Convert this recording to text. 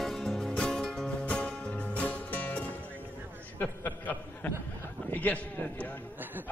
He guessed it did, yeah.